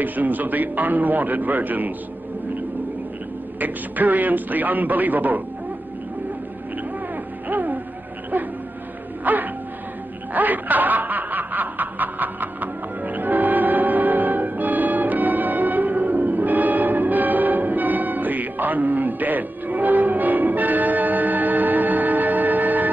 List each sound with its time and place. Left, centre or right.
0.0 s a man's voice: right
3.5 s a man's voice: right
7.4 s music: right
9.2 s music: right
10.3 s snicker: right